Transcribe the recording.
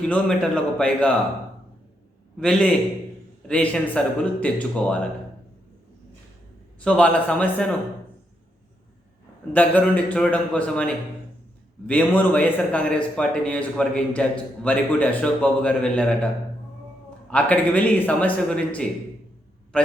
కిలోమీటర్లకు పైగా వెళ్ళి రేషన్ సరుకులు తెచ్చుకోవాలట. సో వాళ్ళ సమస్యను దగ్గరుండి చూడడం కోసమని వేమూరు వైఎస్ఆర్ కాంగ్రెస్ పార్టీ నియోజకవర్గ ఇన్ఛార్జ్ వరికూటి అశోక్ బాబు గారు వెళ్ళారట. అక్కడికి వెళ్ళి ఈ సమస్య గురించి